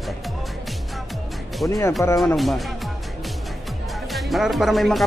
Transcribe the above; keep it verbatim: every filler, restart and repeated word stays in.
Kunin yan para ano ma. Para, para may maka